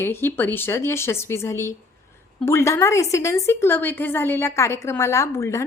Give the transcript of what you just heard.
ही परिषद यशस्वी झाली. Buldhana residency club येथे झालेल्या कार्यक्रमाला बुलढाणा.